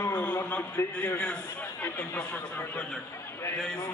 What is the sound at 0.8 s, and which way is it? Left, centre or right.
Speech, left.